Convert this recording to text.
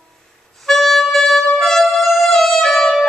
(no speech)